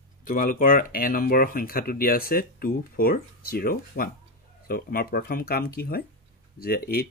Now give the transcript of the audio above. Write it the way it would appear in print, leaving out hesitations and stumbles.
তোমালোকৰ এ নম্বৰৰ সংখ্যাটো দিয়া আছে 2401। চ' আমাৰ প্ৰথম কাম কি হয় যে এই